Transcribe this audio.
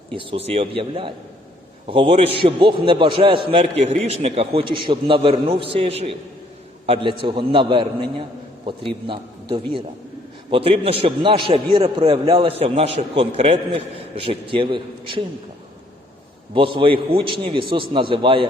Ісус її об'являє. Говорить, що Бог не бажає смерті грішника, хоче, щоб навернувся і жив. А для цього навернення потрібна довіра. Потрібно, щоб наша віра проявлялася в наших конкретних життєвих вчинках. Бо своїх учнів Ісус називає